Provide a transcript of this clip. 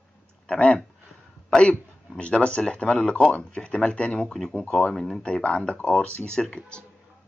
تمام. طيب مش ده بس الاحتمال اللي قائم، في احتمال تاني ممكن يكون قائم ان انت يبقى عندك RC circuit.